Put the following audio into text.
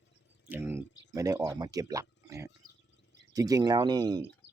ยังไม่ได้ออกมาเก็บหลักนะฮะ จริงๆแล้วนี่